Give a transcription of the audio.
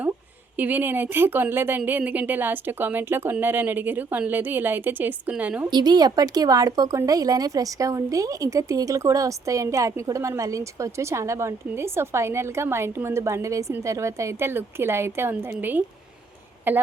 ఇవి నేనైతే కొనలేదండి, ఎందుకంటే లాస్ట్ కామెంట్లో కొన్నారని అడిగారు, కొనలేదు. ఇలా అయితే చేసుకున్నాను. ఇవి ఎప్పటికీ వాడిపోకుండా ఇలానే ఫ్రెష్గా ఉండి ఇంకా తీగలు కూడా వస్తాయండి, వాటిని కూడా మనం మళ్ళించుకోవచ్చు, చాలా బాగుంటుంది. సో ఫైనల్గా మా ఇంటి ముందు బండ వేసిన తర్వాత అయితే లుక్ ఇలా అయితే ఉందండి. ఎలా